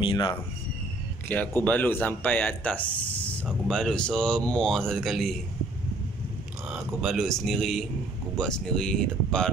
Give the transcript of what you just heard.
Mila. Okay, aku balut sampai atas. Aku balut semua satu kali. Aku balut sendiri, aku buat sendiri depan.